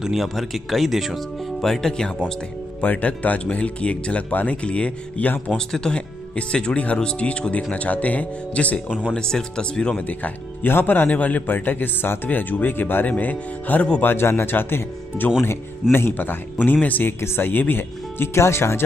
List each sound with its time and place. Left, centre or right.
0.0 s speech: centre
1.7 s speech: centre
2.8 s speech: left
10.0 s a man's voice: left
18.3 s speech: left